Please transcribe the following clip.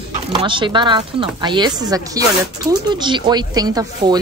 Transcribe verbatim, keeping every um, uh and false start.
Não achei barato, não. Aí esses aqui, olha, tudo de oitenta folhas.